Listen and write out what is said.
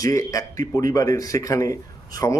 যে একটি পরিবারের সেখানে।